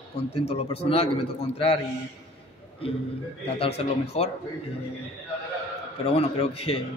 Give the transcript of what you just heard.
Contento en lo personal, que me tocó entrar y tratar de hacerlo mejor. Pero bueno, creo que